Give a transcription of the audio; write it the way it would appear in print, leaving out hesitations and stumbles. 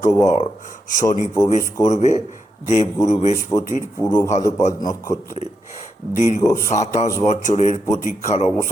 October শনি প্রবেশ করবে দেবগুরু বৃহস্পতির পূর্ব ভাদ্রপদ নক্ষত্রে। দীর্ঘ 27 বছরের প্রতীক্ষার অবসান।